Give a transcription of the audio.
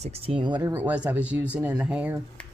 16, whatever it was I was using in the hair.